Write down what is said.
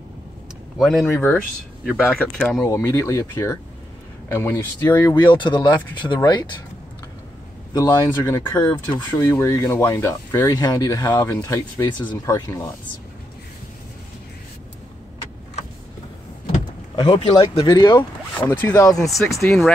When in reverse, your backup camera will immediately appear, and when you steer your wheel to the left or to the right, the lines are going to curve to show you where you're going to wind up. Very handy to have in tight spaces and parking lots. I hope you liked the video on the 2016